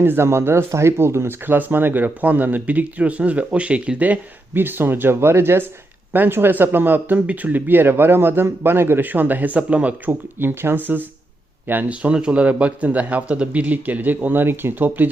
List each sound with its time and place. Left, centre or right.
0.0 s speech: right
10.1 s speech: right